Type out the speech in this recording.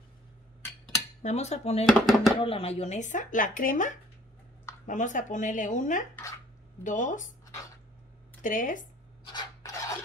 Vamos a ponerle primero la mayonesa, la crema. Vamos a ponerle 1, 2, 3.